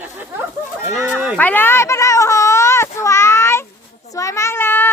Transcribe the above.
ไปเลย ไปเลยไปเลยโอ้โห สวย สวยมากเล